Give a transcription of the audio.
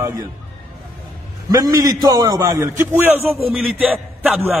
Ariel. Menm militè w wè yo pa Ariel. Ki pou rezon pou yon militè ta dwe.